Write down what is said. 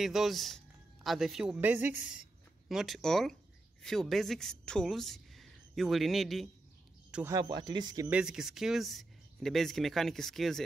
Those are the few basics, not all, few basics tools you will need to have at least basic skills and the basic mechanic skills.